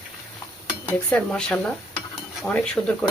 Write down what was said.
দেখছেন মাশাআল্লাহ অনেক সুন্দর করে।